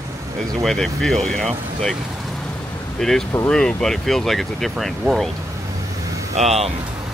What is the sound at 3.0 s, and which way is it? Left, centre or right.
Speech, centre.